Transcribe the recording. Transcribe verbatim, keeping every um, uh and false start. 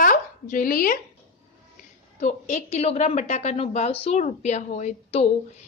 ભાવ જોઈ લઈએ. તો એક કિલોગ્રામ બટાકાનો ભાવ સોળ રૂપિયા હોય તો.